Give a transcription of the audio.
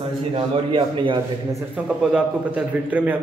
साइंसी नाम, और ये आपने याद रखना। सरसों का पौधा आपको पता है विंटर में हम।